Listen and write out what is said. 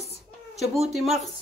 Jabuuti maqs.